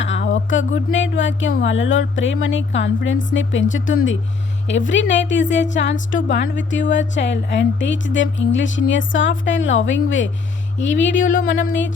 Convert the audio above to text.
ఆ ఒక్క good night వాక్యం వాళ్ళలో ప్రేమని, కాన్ఫిడెన్స్ని పెంచుతుంది. Every night is a chance to bond with your child and teach them English in a soft and loving way. ఈ వీడియోలో మనం.